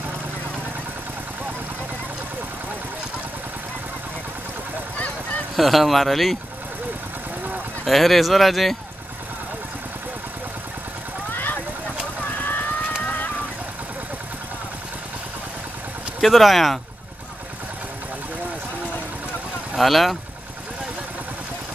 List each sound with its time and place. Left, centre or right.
4.9 s honk: left
5.6 s speech: centre
7.8 s speech: centre
11.3 s clip-clop: left
16.2 s speech: centre
19.8 s speech: centre